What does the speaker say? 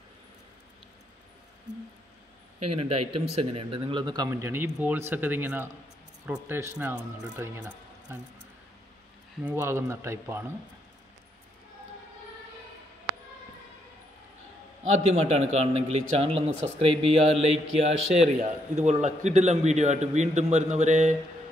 എങ്ങനെയുണ്ട് ഐറ്റംസ്, എങ്ങനെയുണ്ട് നിങ്ങളൊന്ന് കമൻറ്റ് ചെയ്യണം. ഈ ബോൾസൊക്കെ ഇതിങ്ങനെ റൊട്ടേഷൻ ആവുന്നുണ്ട് കേട്ടോ, ഇങ്ങനെ മൂവ് ആകുന്ന ടൈപ്പാണ്. ആദ്യമായിട്ടാണ് കാണണമെങ്കിൽ ഈ ചാനലൊന്ന് സബ്സ്ക്രൈബ് ചെയ്യുക, ലൈക്ക് ചെയ്യുക, ഷെയർ ചെയ്യുക. ഇതുപോലുള്ള കിടിലം വീഡിയോ ആയിട്ട് വീണ്ടും വരുന്നവരെ.